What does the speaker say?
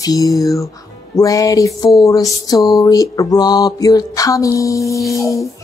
You ready for a story, rub your tummy.